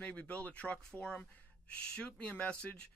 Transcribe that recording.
Maybe build a truck for them. Shoot me a message.